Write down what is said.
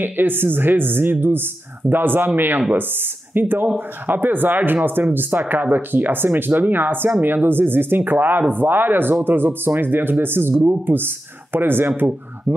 Esses resíduos das amêndoas. Então, apesar de nós termos destacado aqui a semente da linhaça e amêndoas, existem, claro, várias outras opções dentro desses grupos. Por exemplo,